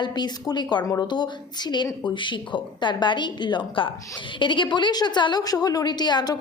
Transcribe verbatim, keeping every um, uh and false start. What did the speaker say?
LP স্কুলে কর্মরত ছিলেন ওই শিক্ষক। তার বাড়ি লঙ্কা। এদিকে পুলিশ ও চালক সহ লরিটি আটক।